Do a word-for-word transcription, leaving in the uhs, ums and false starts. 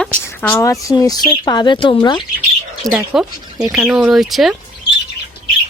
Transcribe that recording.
আওয়াজ নিশ্চয়ই পাবে তোমরা। দেখো এখানেও রয়েছে।